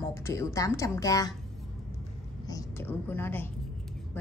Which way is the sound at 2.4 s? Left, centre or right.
Centre.